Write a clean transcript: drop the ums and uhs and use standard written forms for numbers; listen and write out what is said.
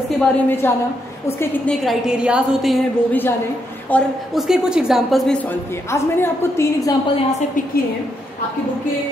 के बारे में जाना, उसके कितने क्राइटेरियाज होते हैं वो भी जाने और उसके कुछ एग्जाम्पल्स भी सॉल्व किए। आज मैंने आपको तीन एग्जाम्पल यहाँ से पिक किए हैं आपकी बुक के।